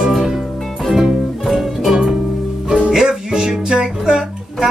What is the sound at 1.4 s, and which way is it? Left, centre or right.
Music, centre.